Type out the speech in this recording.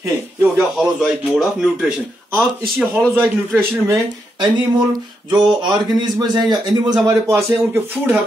हैं। ये हो गया holozoic mode of nutrition. आप इसी होलोजोइक न्यूट्रिशन में एनिमल जो ऑर्गेनिज्म्स हैं या एनिमल्स हमारे पास हैं, उनके फूड।